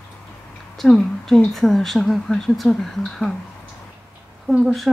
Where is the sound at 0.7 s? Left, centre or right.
Centre.